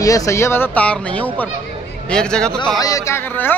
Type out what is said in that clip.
ये सही है, वैसे तार नहीं है ऊपर, एक जगह तो तार। ये क्या कर रहे हो?